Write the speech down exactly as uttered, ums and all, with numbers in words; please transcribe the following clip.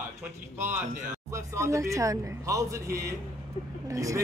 twenty-five now. Left side of the bit. Holds it here.